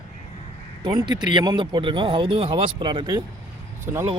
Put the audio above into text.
23 mm தான் போட்டிருக்கோம். அதுவும் ஹவாஸ் ப்ராடக்ட்டு. ஸோ நல்ல.